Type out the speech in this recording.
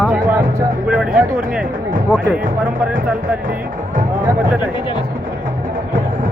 उघडेवाडीची तोरणी आहे. ओके. आणि परंपरेने चालत आलेली पद्धत आहे.